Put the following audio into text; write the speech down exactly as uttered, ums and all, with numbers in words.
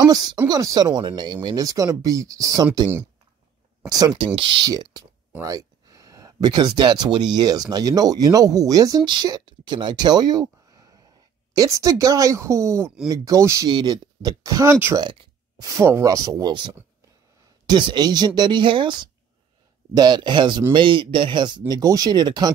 I'm a, I'm gonna settle on a name, and it's gonna be something, something shit, right? Because that's what he is. Now, you know, you know who isn't shit? Can I tell you? It's the guy who negotiated the contract for Russell Wilson. This agent that he has that has made, that has negotiated a contract.